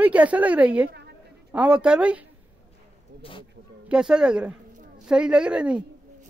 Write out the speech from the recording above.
कैसा लग रहा है ये? हाँ वक्कार भाई कैसा लग रहा है? सही लग रहा है नहीं?